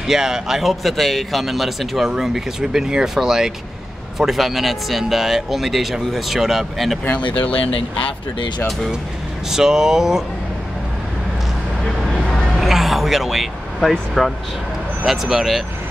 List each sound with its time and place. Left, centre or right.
0.0 s a man's voice: centre
7.1 s speech: left
9.5 s a man's voice: centre
12.5 s vehicle: centre
15.0 s a man's voice: centre